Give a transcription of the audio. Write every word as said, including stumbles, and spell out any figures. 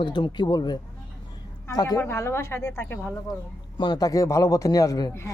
তুমি কি বলবে? আমি আমার ভালোবাসা দিয়ে তাকে ভালো করবো। মানে তাকে ভালো পথে নিয়ে আসবে। হ্যাঁ।